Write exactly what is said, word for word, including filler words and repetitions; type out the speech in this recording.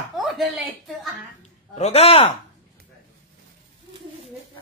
Oh, udah itu ah. Roga.